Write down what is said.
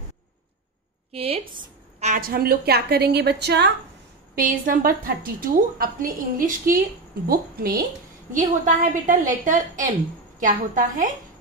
Kids, आज हम लोग क्या करेंगे बच्चा? पेज नंबर 32 अपनी इंग्लिश की बुक में ये होता है बेटा लेटर एम। क्या होता है?